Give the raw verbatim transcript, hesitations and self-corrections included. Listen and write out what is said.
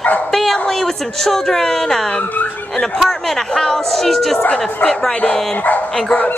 A family with some children, um, an apartment, a house. She's just gonna fit right in and grow up.